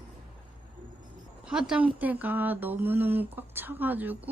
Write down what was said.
화장대가 너무너무 꽉 차가지고.